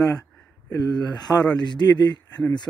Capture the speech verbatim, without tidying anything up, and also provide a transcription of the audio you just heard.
الحارة الجديدة إحنا.